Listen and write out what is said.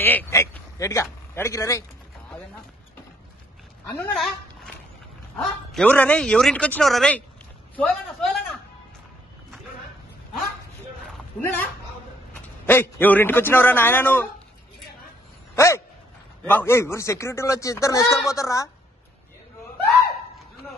ఎడిగా ఎడికి రే. అన్నున్నాడా? ఎవరు రే? ఎవరింటికి వచ్చినవరా రే? సోయలన్నా, సోయలన్నా. ఉన్నాడా? ఏయ్, ఎవరింటికి వచ్చినవరా నాయనా నువ్వు? ఏయ్ బాబు, ఎవరు సెక్యూరిటీలో వచ్చి ఇద్దరు నేసుకొని పోతారా?